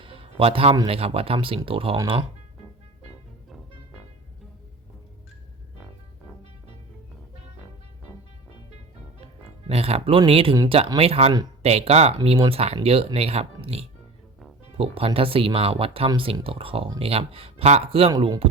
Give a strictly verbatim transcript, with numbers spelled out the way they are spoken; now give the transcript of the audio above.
วัดถ้ำนะครับวัดถ้ำสิงโตทองเนาะ นะครับรุ่นนี้ถึงจะไม่ทันแต่ก็มีมวลสารเยอะนะครับนี่ ผูกพันธสีมาวัดถ้ำสิงโตทองนะครับพระเครื่องหลวงปู่